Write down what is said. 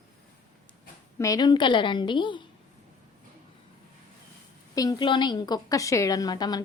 Maroon colour అండి. పింక్లోనే ఇంకొక shade అనమాట. మనకి.